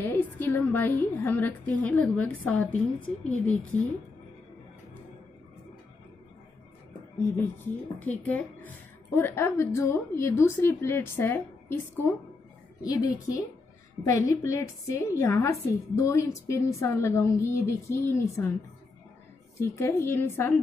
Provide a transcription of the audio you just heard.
इसकी लंबाई हम रखते हैं लगभग 7 इंच। ये देखिए, ये देखिए, ठीक है। और अब जो ये दूसरी प्लेट्स है इसको ये देखिए पहली प्लेट से यहाँ से 2 इंच पे निशान लगाऊंगी। ये देखिए ये निशान, ठीक है, ये निशान।